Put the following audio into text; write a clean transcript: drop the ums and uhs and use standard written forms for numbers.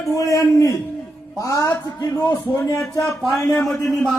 डोळ्यांनी 5 किलो सोन्याच्या पाळण्यामध्ये मी.